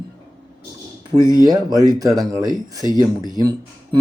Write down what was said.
புதிய வழித்தடங்களை செய்ய முடியும்.